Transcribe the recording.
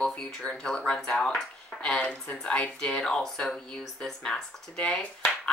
Future until it runs out. And since I did also use this mask today,